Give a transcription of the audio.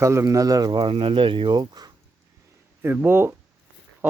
Bakalım neler var neler yok. Bu.